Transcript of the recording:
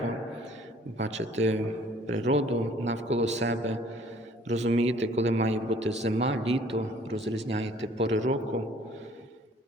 Бачите природу навколо себе, розумієте, коли має бути зима, літо, розрізняєте пори року.